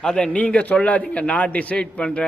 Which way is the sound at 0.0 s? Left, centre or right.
Centre.